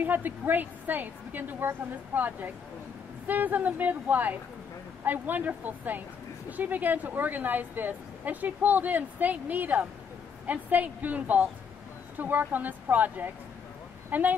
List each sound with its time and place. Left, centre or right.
0.0 s a woman's voice: right